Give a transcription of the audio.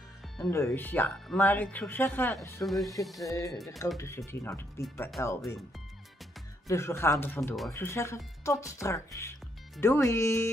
Een neus, ja. Maar ik zou zeggen, de grote zit hier nou te piepen, Elwin. Dus we gaan er vandoor. Ik zou zeggen, tot straks. Doei!